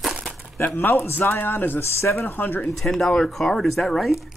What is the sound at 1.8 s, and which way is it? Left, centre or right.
Speech, left.